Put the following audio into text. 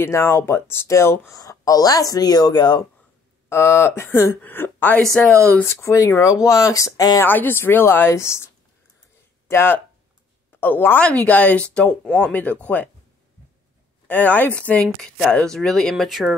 Now, but still, a last video ago, I said I was quitting Roblox, and I just realized that a lot of you guys don't want me to quit. And I think that it was really immature.